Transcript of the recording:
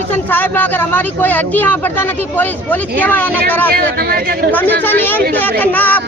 Commission સાહેબ આગળ અમારી કોઈ અરજી સાંભળતા નથી. પોલીસ કેવા એને કરાશે? કમિશન એમ કહે કે ના.